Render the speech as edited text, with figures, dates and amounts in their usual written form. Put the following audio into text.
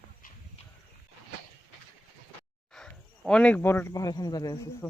অনেক বড় একটা পাহাড়ের সামনে দাঁড়িয়ে আছে।